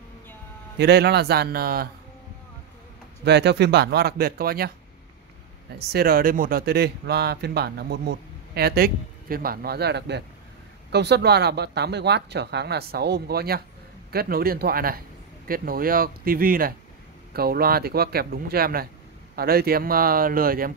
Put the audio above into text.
Thì đây nó là dàn về theo phiên bản loa đặc biệt các bác nhé. Đấy, CRD1 LTD, loa phiên bản là 11 ETX, phiên bản loa rất là đặc biệt. Công suất loa là 80W, trở kháng là 6 ohm các bác nhé. Kết nối điện thoại này, kết nối TV này, cầu loa thì các bác kẹp đúng cho em này. Ở đây thì em lười thì em.